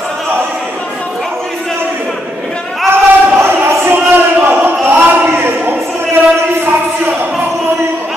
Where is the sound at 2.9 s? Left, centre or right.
Right.